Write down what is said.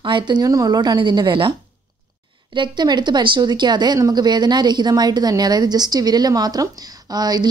1500-ന് മുകളിലോട്ടാണ് ഇതിൻ്റെ വില. രക്തമെടുത്ത് പരിശോധിക്കാതെ നമുക്ക് വേദനാരഹിതമായിട്ട് തന്നെ, അതായത് ജസ്റ്റ് വിരൽ മാത്രം ഇതിൽ